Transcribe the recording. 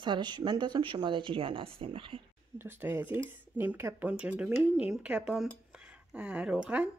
سرش مندازم، شما در جریان هستیم. بخیر دوستای عزیز، نیم کپ بانجان رومی، نیم کپ هم روغن.